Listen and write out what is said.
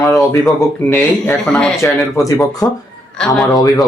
আমার অভিভাবক নেই, এখন আমার চ্যানেল প্রতিপক্ষ আমার অভিভাবক।